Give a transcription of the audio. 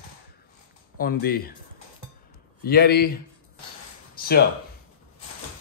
On the Yeti. So.